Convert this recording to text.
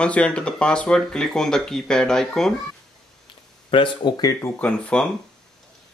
Once you enter the password, click on the keypad icon. Press OK to confirm.